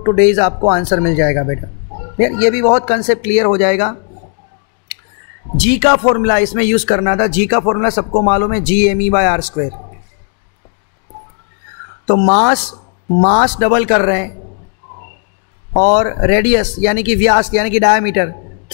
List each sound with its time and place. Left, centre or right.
0.2 s speech: centre
5.6 s speech: left
12.1 s speech: left
15.7 s speech: left